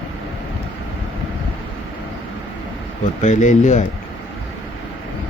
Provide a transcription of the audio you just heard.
กดไปเรื่อยๆ